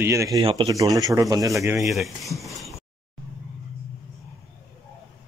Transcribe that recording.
ये देखें यहाँ पर तो डोनट शोनट बनने लगे हुए हैं, ये देखें।